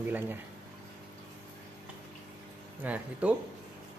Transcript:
Pengambilannya. Nah, itu.